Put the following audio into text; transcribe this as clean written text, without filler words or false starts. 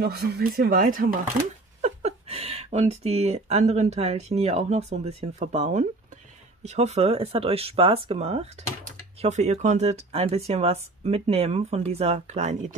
Noch so ein bisschen weitermachen und die anderen Teilchen hier auch noch so ein bisschen verbauen. Ich hoffe, es hat euch Spaß gemacht. Ich hoffe, ihr konntet ein bisschen was mitnehmen von dieser kleinen Idee.